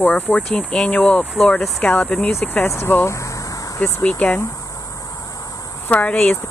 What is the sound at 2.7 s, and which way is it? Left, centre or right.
Speech, left.